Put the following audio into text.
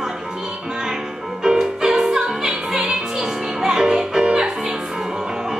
Hard to keep my cool. There's some things they didn't teach me back in nursing school.